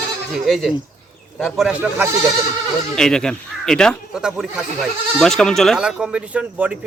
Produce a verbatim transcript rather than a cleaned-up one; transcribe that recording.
জি, এই যে তারপরে আসলো খাসি দেখেন। এই দেখেন, এটা তোতাপুরি খাসি ভাই। বয়স কেমন চলে? Colour combination, body.